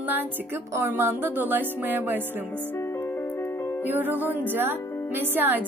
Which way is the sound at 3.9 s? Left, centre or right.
Right.